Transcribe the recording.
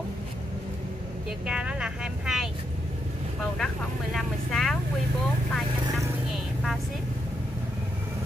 Chiều cao nó là 22, bầu đất khoảng 15 16, quy 4 350.000 bao ship.